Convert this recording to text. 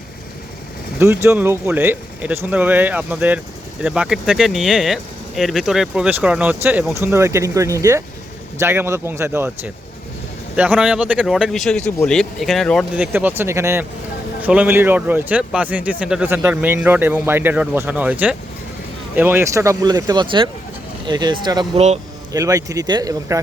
দুইজন লোক হলে এটা সুন্দরভাবে আপনাদের বাকেট থেকে নিয়ে এর ভিতরে প্রবেশ করানো হচ্ছে এবং সুন্দরভাবে কেরিং করে নিয়ে গিয়ে জায়গার মতো পৌঁছায় দেওয়া হচ্ছে। তো এখন আমি আপনাদেরকে রডের বিষয়ে কিছু বলি। এখানে রড দেখতে পাচ্ছেন, এখানে 16 মিলি রড রয়েছে, 5 ইঞ্চি centre to centre main rod এবং বাইন্ডার রড বসানো হয়েছে। এবং এক্সট্রা টপগুলো দেখতে পাচ্ছেন, এই এক্সট্রা টপগুলো L/3-তে এবং।